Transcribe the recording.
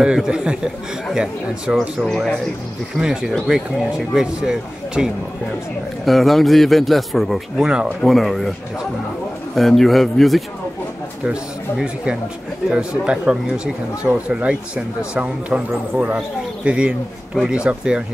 Yeah, and so the community, they're a great community, a great team and everything like that. How long does the event last for about? 1 hour. 1 hour, yeah. It's 1 hour. And you have music? There's music and there's background music and there's also lights and the sound, thunder and the whole lot. Vivian Dooley's up there and